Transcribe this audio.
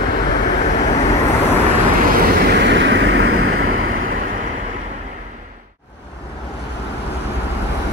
(no speech)